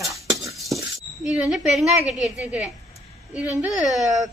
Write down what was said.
இது வந்து பெருங்காய கட்டி எடுத்துருக்கிறேன். இது வந்து